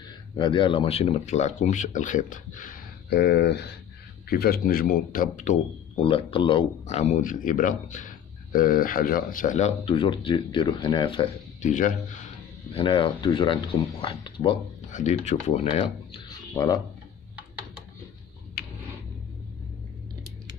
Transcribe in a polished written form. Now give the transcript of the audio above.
غادي la machine ما تطلعكمش الخيط. كيفاش تنجموا تهبطوا ولا تطلعوا عمود الابره؟ حاجة سهلة، toujours ديروا هنا في اتجاه، هنايا toujours عندكم واحد الثقبه غادي تشوفوا هنايا، voilà.